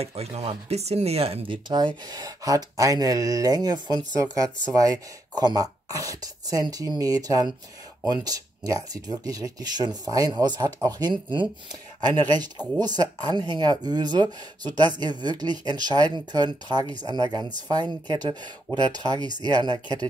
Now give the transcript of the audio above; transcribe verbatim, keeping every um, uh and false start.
Ich zeige euch noch mal ein bisschen näher im Detail. Hat eine Länge von circa zwei Komma acht Zentimetern und ja, sieht wirklich richtig schön fein aus. Hat auch hinten eine recht große Anhängeröse, sodass ihr wirklich entscheiden könnt, trage ich es an der ganz feinen Kette oder trage ich es eher an der Kette,